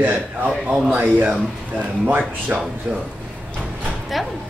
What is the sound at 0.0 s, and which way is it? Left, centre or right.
Speech, right.